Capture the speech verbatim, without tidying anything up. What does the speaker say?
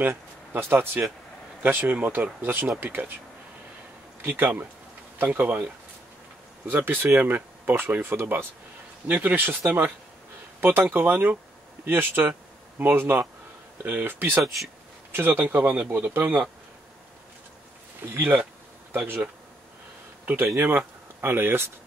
Na stację, gasimy motor, zaczyna pikać. Klikamy, tankowanie. Zapisujemy, poszło info do bazy. W niektórych systemach po tankowaniu jeszcze można y, wpisać, czy zatankowane było do pełna, ile, także tutaj nie ma, ale jest.